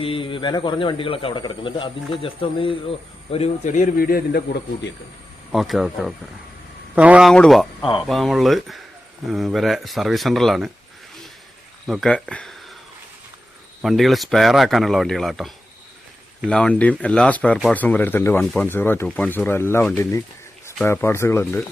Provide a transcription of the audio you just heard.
ഈ വില കുറഞ്ഞ വണ്ടികളൊക്കെ അവിടെ കിടക്കുന്നുണ്ട്. അതിന്റെ ജസ്റ്റ് ഒന്ന് ഒരു ചെറിയൊരു വീഡിയോ ഇതിന്റെ കൂടെ കൂട്ടിയൊക്കെ. Okay okay okay. അപ്പോൾ നമ്മൾ അങ്ങോട്ട് പോവാം. അപ്പോൾ നമ്മൾ ഇവരെ സർവീസ് സെന്ററിലാണ്. ഇതൊക്കെ വണ്ടികൾ സ്പെയർ ആക്കാനുള്ള വണ്ടികളാട്ടോ. എല്ലാ വണ്ടിയും എല്ലാ സ്പെയർ പാർട്സും ഇവരെ അടുത്തുണ്ട്. 1.0, 2.0 എല്ലാ വണ്ടിന്റെയും സ്പെയർ പാർട്സുകളുണ്ട്.